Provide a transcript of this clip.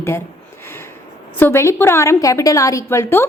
So வெளிப்புற ஆரம் capital R equal to